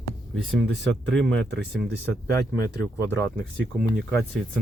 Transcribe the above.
83 метри, 75 метрів квадратних, всі комунікації.